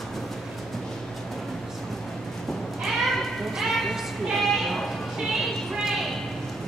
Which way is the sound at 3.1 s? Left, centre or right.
Centre.